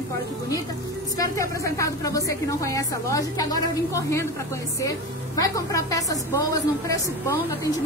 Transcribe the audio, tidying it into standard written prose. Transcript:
Empório, que bonita. Espero ter apresentado para você que não conhece a loja, que agora vem correndo para conhecer. Vai comprar peças boas, num preço bom, no atendimento.